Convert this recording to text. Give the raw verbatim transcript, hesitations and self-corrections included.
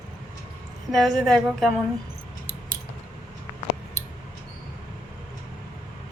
এটা হচ্ছে দেখো কেমন।